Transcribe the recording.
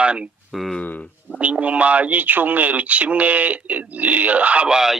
Ni nyuma y'icyumweru kimwe habaye.